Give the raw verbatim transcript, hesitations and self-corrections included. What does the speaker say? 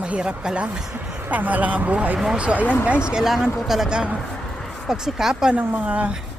Mahirap ka lang. Tama lang ang buhay mo. So ayan guys, kailangan po talagang pagsikapan ng mga.